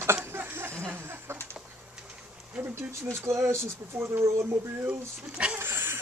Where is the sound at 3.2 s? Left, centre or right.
Right.